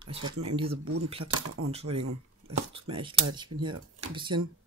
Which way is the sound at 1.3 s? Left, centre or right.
Right.